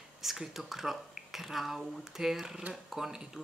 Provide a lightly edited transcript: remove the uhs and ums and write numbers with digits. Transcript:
Scritto Krauter con i due